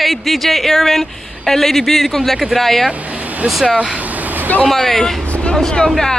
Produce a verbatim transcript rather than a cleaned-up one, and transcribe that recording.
D J Erwin en Lady B die komt lekker draaien. Dus uh, on my way. Oh, ze komen eraan.